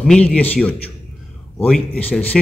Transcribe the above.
2018. Hoy es el